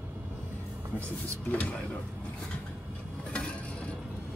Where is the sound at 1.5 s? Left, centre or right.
Centre.